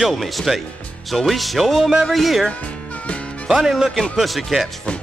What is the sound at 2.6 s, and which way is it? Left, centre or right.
Music, left.